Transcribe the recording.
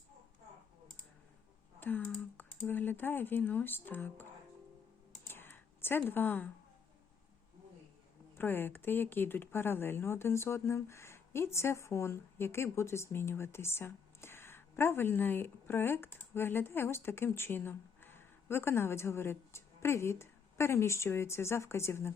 Так, виглядає він ось так. Це два проекти, які йдуть паралельно один з одним, і це фон, який буде змінюватися. Правильний проект виглядає ось таким чином. Виконавець говорить "Привіт", переміщується за вказівником.